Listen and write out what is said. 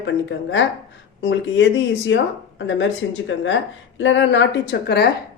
பண்ணிக்கோங்க. உங்களுக்கு எது ஈஸியோ அந்த மாதிரி செஞ்சுக்கோங்க. இல்லைன்னா நாட்டு சர்க்கரை.